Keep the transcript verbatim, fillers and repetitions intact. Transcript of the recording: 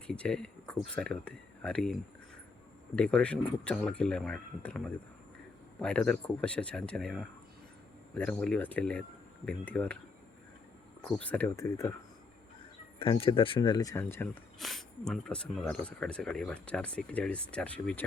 की जय. खूप सारे होते हरिण. डेकोरेशन खूप चांगलं केलं आहे माझ्या मित्रांमध्ये. पायऱ्या तर खूप अशा छान छान आहे. बजरंगबली बसलेले आहेत भिंतीवर. खूप सारे होते तिथं. त्यांचे दर्शन झाले छान छान. मन प्रसन्न झालं सकाळी सकाळी. बस चारशे एक्केचाळीस, चारशे बेचाळीस.